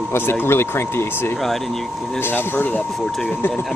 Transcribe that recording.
Unless they really crank the AC. Right, and I've heard of that before too. And I